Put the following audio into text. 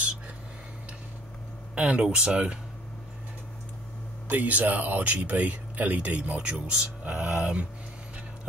And also these are RGB LED modules.